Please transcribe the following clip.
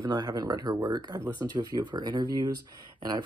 Even though I haven't read her work, I've listened to a few of her interviews and I've